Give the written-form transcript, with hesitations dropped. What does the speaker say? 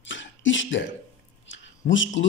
İşte musculus.